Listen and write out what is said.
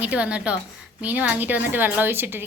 വാങ്ങിയിട്ട് വന്നിട്ടോ, മീൻ വാങ്ങിയിട്ട് വന്നിട്ട് വെള്ളം ഒഴിച്ചിട്ട്.